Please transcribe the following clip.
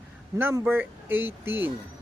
Number 18.